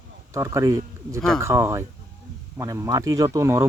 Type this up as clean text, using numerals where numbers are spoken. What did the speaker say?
তরকারি যেটা খাওয়া হয়, মানে মাটি যত নরম।